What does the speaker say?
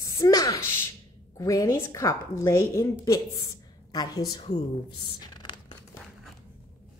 Smash! Granny's cup lay in bits at his hooves.